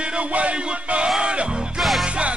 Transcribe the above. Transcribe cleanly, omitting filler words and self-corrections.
Get away with murder. Gunshots.